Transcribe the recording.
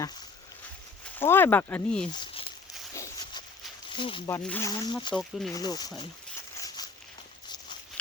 โอ้ย บักอันนี้ ลูกบอลอิหยังมันมาตกอยู่นี่ลูกข่อย